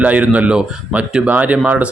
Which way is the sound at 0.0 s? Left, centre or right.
Right.